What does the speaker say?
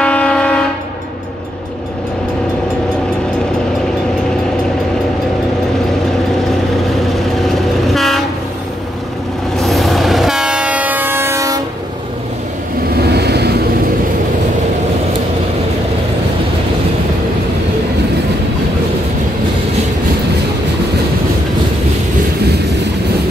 (no speech)